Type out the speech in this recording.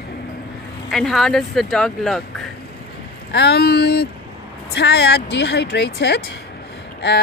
And how does the dog look? Tired, dehydrated.